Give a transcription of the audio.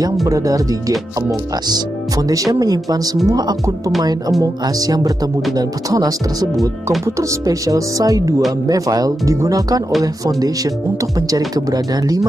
Yang beredar di game Among Us. Foundation menyimpan semua akun pemain Among Us yang bertemu dengan Ptonas tersebut. Komputer spesial Psi 2 Mevile digunakan oleh Foundation untuk mencari keberadaan 5